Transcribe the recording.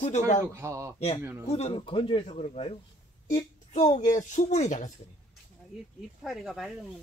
구두가 가 예, 보면은 구두는 건조해서 그런가요? 잎 속에 수분이 작아서 그래요. 이파리가 마르면.